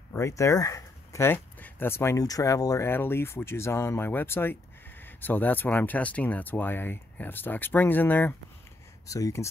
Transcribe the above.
Right there, okay? That's my new Traveler Adelup, which is on my website. So that's what I'm testing. That's why I have stock springs in there. So you can